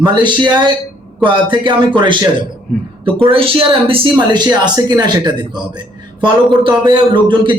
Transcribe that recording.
মালয়েশিয়ায় থেকে আমি ক্রোয়েশিয়া যাব, তো ক্রোয়েশিয়ার এমবাসি মালয়েশিয়া আছে কিনা সেটা দেখতে হবে, ফলো করতে হবে, লোকজনকে।